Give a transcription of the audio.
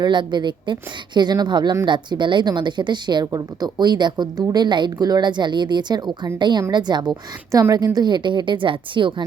লাগবে দেখতে, সেজন্য ভাবলাম রাত্রিবেলায় তোমাদের সাথে শেয়ার করব। তো ওই দেখো দূরে লাইটগুলো ওরা জ্বালিয়ে দিয়েছে, আর ওখানটাই আমরা যাব। তো আমরা কিন্তু হেঁটে হেঁটে যাচ্ছি ওখানে।